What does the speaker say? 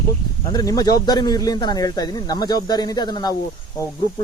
ಅಂದ್ರೆ ನಿಮ್ಮ ಜವಾಬ್ದಾರಿನೂ ಇರಲಿ ಅಂತ ನಾನು ಹೇಳ್ತಾ ಇದ್ದೀನಿ. ನಮ್ಮ ಜವಾಬ್ದಾರಿ ಏನಿದೆ ಅದನ್ನ ನಾವು ಗ್ರೂಪ್.